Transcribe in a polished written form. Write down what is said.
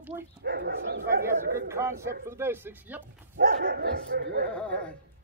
Boy. It seems like he has a good concept for the basics. Yep. Yes, good.